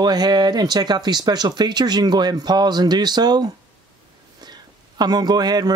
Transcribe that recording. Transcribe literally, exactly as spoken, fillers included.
Go ahead and check out these special features. You can go ahead and pause and do so. I'm gonna go ahead and